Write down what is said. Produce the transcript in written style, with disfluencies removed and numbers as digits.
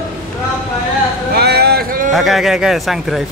Oke, sang driver.